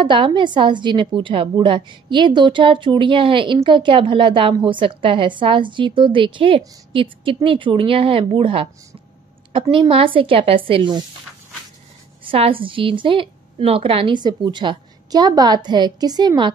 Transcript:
दाम है? सास जी ने पूछा। बूढ़ा, ये दो चार चूड़ियां हैं, इनका क्या भला दाम हो सकता है। सास जी तो देखे कि कितनी चूड़ियां हैं। बूढ़ा, अपनी माँ से क्या पैसे लूं? सास जी ने नौकरानी से पूछा, क्या बात है, किसे माँ?